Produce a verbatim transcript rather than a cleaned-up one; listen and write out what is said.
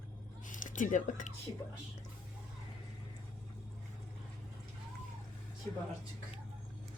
Dile bak. Kibar. Kibarcık.